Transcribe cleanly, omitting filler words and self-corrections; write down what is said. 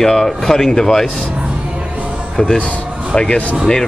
Cutting device for this, I guess, Native.